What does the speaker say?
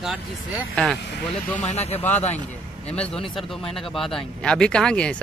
Guard जी से। हाँ। तो बोले 2 महीना के बाद आएंगे, MS Dhoni sir 2 महीना के बाद आएंगे। अभी कहाँ गए हैं?